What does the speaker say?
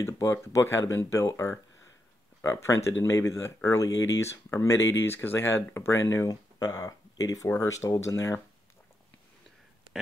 The book. The book had been built or printed in maybe the early 80s or mid 80s because they had a brand new 84 Hurst Olds in there.